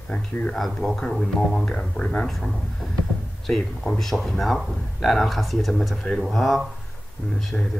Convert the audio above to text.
Thank you, ad blocker will no longer prevent from. جيد، نقوم ب shopping now. الآن الخاصية تم تفعيلها. نشاهد.